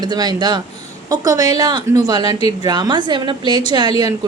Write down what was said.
అర్థమైందా? ఒకవేళ నువ్వు అలాంటి డ్రామాస్ ఏమైనా ప్లే చేయాలి అనుకుంటే.